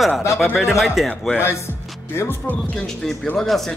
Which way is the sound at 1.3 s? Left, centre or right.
Left.